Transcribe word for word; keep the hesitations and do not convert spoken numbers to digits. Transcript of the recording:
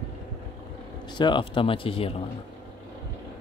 Все автоматизировано.